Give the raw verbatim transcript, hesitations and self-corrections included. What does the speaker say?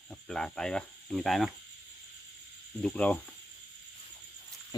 ปลาตายปะไม่ตายเนาะ ดุกเรา